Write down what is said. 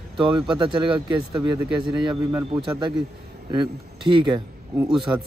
तो अभी पता चलेगा कैसी तबीयत है कैसी नहीं। अभी मैंने पूछा था कि ठीक है उस हद।